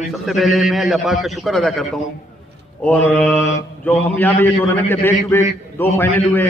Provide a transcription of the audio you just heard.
सबसे पहले मैं अल्लाह पाक का शुक्र अदा करता हूँ और जो हम यहाँ पे ये टूर्नामेंट के back to back दो फाइनल हुए।